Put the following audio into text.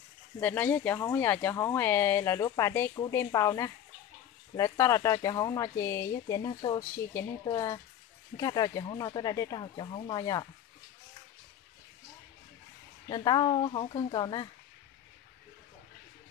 Để nó nhớ cho hóng giờ cho hóng là lúc bà đây cú đêm bao nè. Lấy to là cho hóng nó chỉ tiền nó tôi xì chỉ nó tôi cái rồi cho hóng nó tôi đã để cho hóng nó giờ. Nên tao hóng cưng cầu nè.